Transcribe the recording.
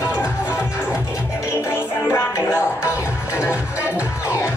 We play some rock and roll.